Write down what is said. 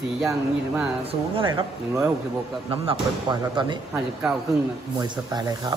4 ย่าง 25 ครับ สูงเท่าไหร่ครับ 166 ครับ น้ำหนักปล่อยๆ เราตอนนี้ 59 ครึ่งครับ มวยสไตล์อะไรครับ